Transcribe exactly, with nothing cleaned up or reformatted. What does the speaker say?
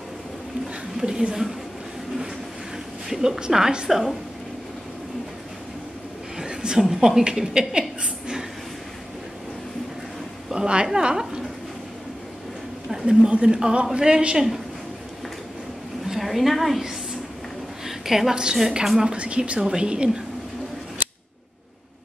But it isn't. But it looks nice though. Some wonky bits. But I like that. Like the modern art version. Very nice. Okay, I'll have to turn the camera off because it keeps overheating.